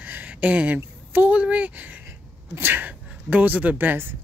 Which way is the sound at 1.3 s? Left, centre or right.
Right.